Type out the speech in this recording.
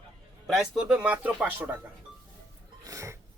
Price পড়বে মাত্র 500 টাকা।